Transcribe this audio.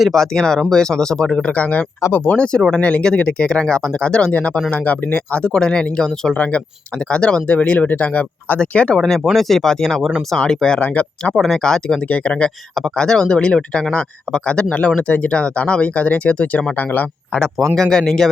பார்த்தீங்கன்னா ரொம்பவே சந்தோஷப்பட்டுக்கிட்டு இருக்காங்க. அப்போ புவனேஸ்வரி உடனே லிங்கத்துக்கிட்ட கேட்குறாங்க, அப்போ அந்த கதிரை வந்து என்ன பண்ணுனாங்க அப்படின்னு. அதுக்கு உடனே லிங்கம் வந்து சொல்கிறாங்க, அந்த கதிரை வந்து வெளியில் விட்டுட்டாங்க. அதை கேட்ட உடனே புவனேஸ்வரி பார்த்தீங்கன்னா ஒரு நிமிஷம் ஆடி போயிடுறாங்க. அப்போ உடனே கார்த்திக் வந்து கேட்குறாங்க, அப்போ கதிரை வந்து வெளியில் விட்டுட்டாங்கன்னா அப்போ கதிர் நல்லவன்னு தெரிஞ்சுட்டு அந்த தனாவையும் கதிரையும் சேர்த்து வச்சிட மாட்டாங்களா? அட பொங்கங்க நீங்கள்.